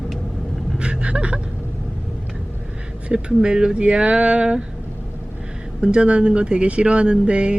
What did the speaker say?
슬픈 멜로디야. 운전하는 거 되게 싫어하는데.